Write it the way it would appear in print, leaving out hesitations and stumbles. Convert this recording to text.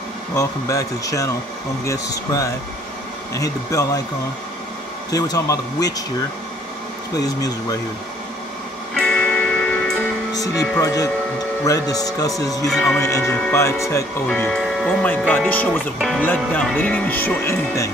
Welcome back to the channel. Don't forget to subscribe and hit the bell icon. Today we're talking about The Witcher. Let's play this music right here. CD Projekt Red discusses using Unreal Engine 5 tech overview. Oh my god, this show was a letdown. They didn't even show anything.